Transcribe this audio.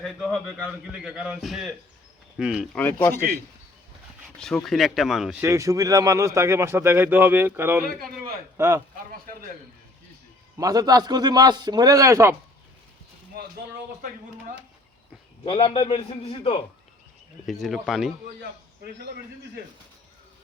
দেখাইতে হবে, কারণ কি লিখে, কারণ সে অনেক কষ্ট, শৌখিন একটা মানুষ। সে সুবিধা মানুষ, তাকে মাছটা দেখাইতে হবে, কারণ হ্যাঁ মাছের চাষ করছি, মাছ মরে যায় সব। জলের অবস্থা কি বলবো না? জলে আমরা মেডিসিন দিছি তো। এই যে হলো পানি। মেডিসিন দিছেন?